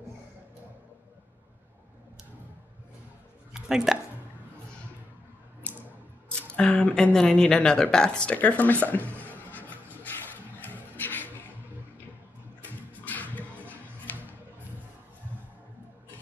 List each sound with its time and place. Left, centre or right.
3.6 s speech: centre
6.5 s speech: centre
7.2 s a sound: centre
13.0 s music: left